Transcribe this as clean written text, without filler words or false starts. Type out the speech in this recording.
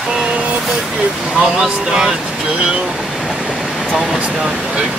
Almost done. It's almost done.